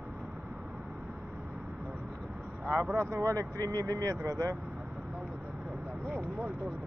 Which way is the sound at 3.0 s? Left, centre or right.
Right.